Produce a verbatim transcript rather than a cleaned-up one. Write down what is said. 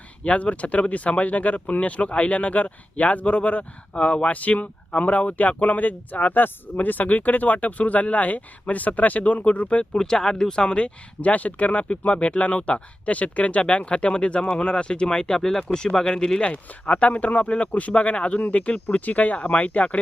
याचबरोबर छत्रपती संभाजीनगर, पुण्यश्लोक अहिल्यानगर, याचबरोबर वाशिम, अमरावती, अकोला, म्हणजे आता म्हणजे सगळीकडेच वाटप सुरू झालेलं आहे. म्हणजे सतराशे दोन कोटी रुपये पुढच्या आठ दिवसामध्ये ज्या शेतकऱ्यांना पीक विमा भेटला नव्हता त्या शेतकऱ्यांच्या बँक खात्यामध्ये जमा होणार असल्याची माहिती आपल्याला कृषी विभागाने दिलेली आहे. आता मित्रांनो, आपल्याला कृषी विभागाने अजून देखील पुढची काही माहिती आकडे.